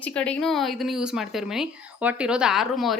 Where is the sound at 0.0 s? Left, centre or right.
Centre.